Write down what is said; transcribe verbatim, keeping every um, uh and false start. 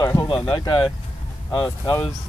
Sorry, hold on. That guy, uh, that was.